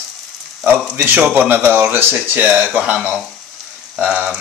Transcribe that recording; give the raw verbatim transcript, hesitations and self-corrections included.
O, fi'n siŵr bod yna fel ryseitiau gwahanol. Um,